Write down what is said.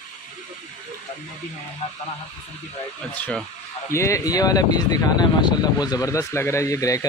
में भी है, हर तरह हर किस्म की वैरायटी। अच्छा, ये वाला पीस दिखाना है, माशाल्लाह बहुत ज़बरदस्त लग रहा है ये ग्रे।